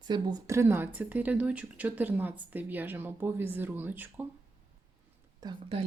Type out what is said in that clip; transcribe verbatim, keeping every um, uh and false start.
Це був тринадцятий рядочок, чотирнадцятий в'яжемо по візеруночку. Так, далі.